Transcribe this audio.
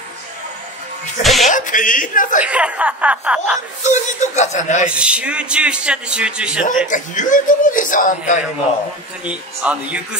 なんか言いなさい。本当にとかじゃないでしょ。集中しちゃって集中しちゃって。なんか言うとこでしょ、あんた今。もう本当に、行く。